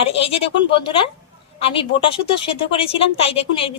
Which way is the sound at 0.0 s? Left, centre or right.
Centre.